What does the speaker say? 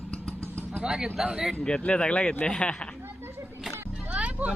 सगळा घेतला ना नीट? घेतले, सगळा घेतले.